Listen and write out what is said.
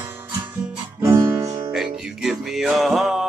And you give me your heart.